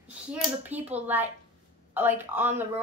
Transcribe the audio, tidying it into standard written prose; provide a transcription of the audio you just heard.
Hear the people that like on the road.